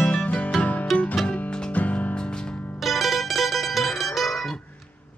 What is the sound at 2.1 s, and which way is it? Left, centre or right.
Music, left.